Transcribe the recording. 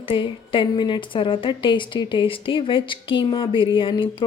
10 minutes తర్వాత tasty tasty veg keema biryani.